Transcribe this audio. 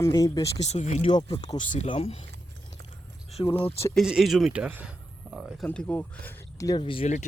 আমি বেশ কিছু ভিডিও আপলোড করছিলাম, সেগুলো হচ্ছে এই জমিটা, এখান থেকেও ক্লিয়ার ভিজুয়ালিটি।